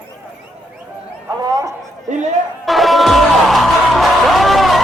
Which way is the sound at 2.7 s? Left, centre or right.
Centre.